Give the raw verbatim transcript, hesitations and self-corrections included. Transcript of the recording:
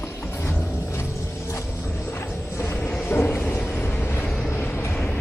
(no speech)